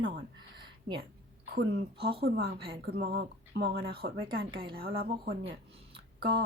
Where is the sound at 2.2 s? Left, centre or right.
Right.